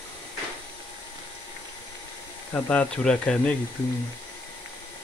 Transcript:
Kata juragane gitu.